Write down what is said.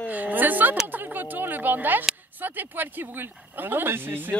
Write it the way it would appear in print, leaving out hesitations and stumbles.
C'est soit ton truc autour, le bandage, soit tes poils qui brûlent. Ah non, mais c'est.